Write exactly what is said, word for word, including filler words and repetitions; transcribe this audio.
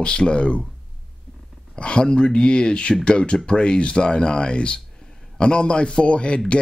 Slow. A hundred years should go to praise thine eyes, and on thy forehead.